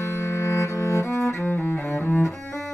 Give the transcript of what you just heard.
(no speech)